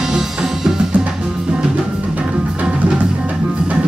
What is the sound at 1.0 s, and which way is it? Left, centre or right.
Music, centre.